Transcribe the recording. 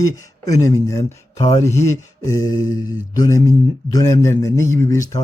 Öneminden, tarihi dönemlerinde ne gibi bir